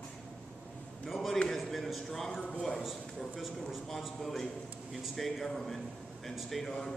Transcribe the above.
Nobody has been a stronger voice for fiscal responsibility in state government than State Auditor